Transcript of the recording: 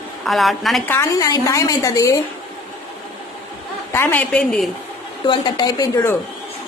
అలా నాకు కానీ నాకు టైం అవుతుంది, టైం అయిపోయింది, 12:30 అయిపోయింది చూడు.